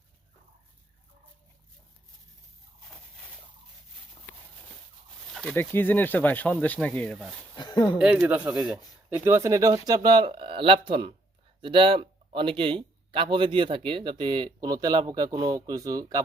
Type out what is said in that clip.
এটা কি জিনিস রে ভাই, সন্দেশ নাকি এবার? এই যে দর্শক, এই যে দেখতে পাচ্ছেন, এটা হচ্ছে আপনার ল্যাপথন, যেটা অনেকেই কাপড়ে দিয়ে থাকে যাতে কোনো তেলাপোকা কোনো কিছু।